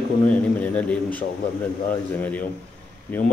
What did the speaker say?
يكونوا يعني من هنا الليل ان شاء الله بنادم زعما اليوم.